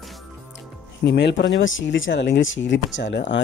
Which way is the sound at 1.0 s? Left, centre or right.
Left.